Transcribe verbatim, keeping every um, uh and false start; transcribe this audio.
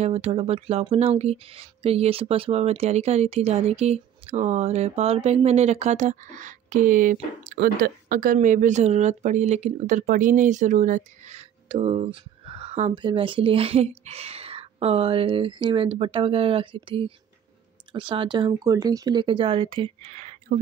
वो थोड़ा बहुत व्लॉग बनाऊंगी। फिर ये सुबह सुबह मैं तैयारी कर रही थी जाने की, और पावर बैंक मैंने रखा था कि उधर अगर मैं भी ज़रूरत पड़ी, लेकिन उधर पड़ी नहीं ज़रूरत, तो हम फिर वैसे ले आए। और ये मैं दुपट्टा वगैरह रखती थी, और साथ जो हम कोल्ड ड्रिंक्स भी लेकर जा रहे थे।